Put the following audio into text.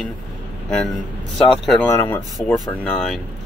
And South Carolina went 4 for 9.